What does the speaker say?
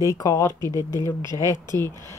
Dei corpi, degli oggetti.